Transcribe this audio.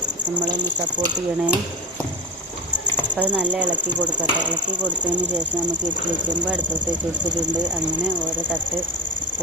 നമ്മളൊന്ന് സപ്പോർട്ട് ചെയ്യണേ. അപ്പോൾ അത് നല്ല ഇളക്കി കൊടുക്കട്ടെ. ഇളക്കി കൊടുത്തതിന് ശേഷം നമുക്ക് ഇഡ്ഡലി ചെമ്പ് അടുപ്പത്ത് വെച്ച് കൊടുത്തിട്ടുണ്ട്. അങ്ങനെ ഓരോ തട്ട്.